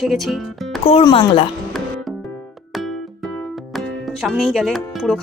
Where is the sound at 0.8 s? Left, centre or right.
Left.